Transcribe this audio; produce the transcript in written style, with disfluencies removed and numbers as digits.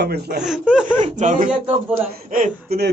मिलता है। मैंने ये कब बोला? ए, तूने।